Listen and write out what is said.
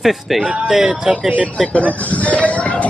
50. 50, it's okay, 50 ko no.